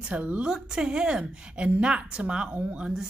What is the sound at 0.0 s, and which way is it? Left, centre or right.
Speech, right.